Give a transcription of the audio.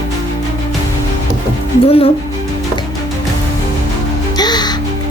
Bunu.